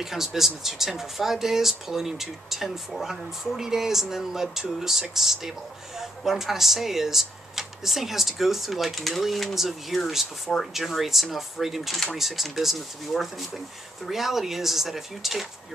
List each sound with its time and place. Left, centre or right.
0.0 s speech: centre